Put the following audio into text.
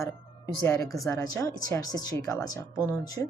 Üzəri qızaracaq, içərisi çiğ qalacaq. Bunun üçün.